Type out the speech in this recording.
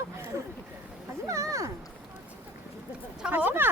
가지마. 차가워? 가지마.